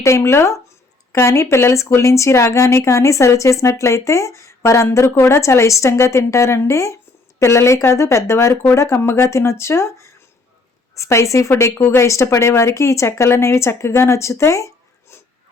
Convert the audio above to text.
టైంలో కానీ పిల్లలు స్కూల్ నుంచి రాగానే కానీ సర్వ్ చేసినట్లయితే వారందరూ కూడా చాలా ఇష్టంగా తింటారండి. పిల్లలే కాదు, పెద్దవారు కూడా కమ్మగా తినొచ్చు. స్పైసీ ఫుడ్ ఎక్కువగా ఇష్టపడే వారికి ఈ చెక్కలు అనేవి చక్కగా నచ్చుతాయి.